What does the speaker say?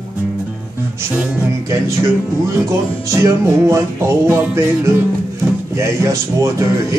Slog hun ganske uden grund, siger moren overvældet. Ja, jeg spurgte.